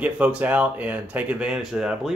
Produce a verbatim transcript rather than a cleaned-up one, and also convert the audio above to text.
Get folks out and take advantage of that. I believe.